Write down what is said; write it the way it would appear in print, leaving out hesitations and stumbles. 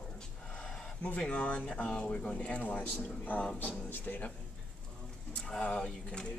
Moving on, we're going to analyze some of this data. You can